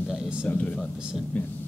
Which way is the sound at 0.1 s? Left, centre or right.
Centre.